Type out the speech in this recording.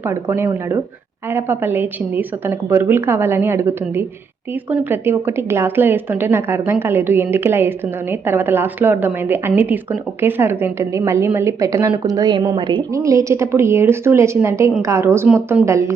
పడుకొనే ఉన్నాడు. ఐరా పాప లేచింది. సో తనకు బొరుగులు కావాలని అడుగుతుంది. తీసుకొని ప్రతి ఒక్కటి గ్లాస్లో వేస్తుంటే నాకు అర్థం కాలేదు ఎందుకు ఇలా వేస్తుందో అని. తర్వాత లాస్ట్లో అర్థమైంది, అన్నీ తీసుకొని ఒకేసారి తింటుంది, మళ్ళీ మళ్ళీ పెట్టననుకుందో ఏమో మరి. మార్నింగ్ లేచేటప్పుడు ఏడుస్తూ లేచిందంటే ఇంకా ఆ రోజు మొత్తం డల్.